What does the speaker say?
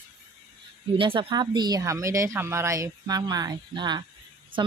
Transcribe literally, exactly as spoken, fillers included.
อยู่ในสภาพดีค่ะ ไม่ได้ทำอะไรมากมายนะคะ